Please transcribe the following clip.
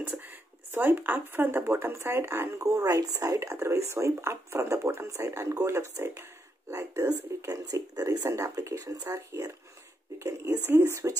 Swipe up from the bottom side and go right side, otherwise swipe up from the bottom side and go left side. Like this, you can see the recent applications are here. You can easily switch.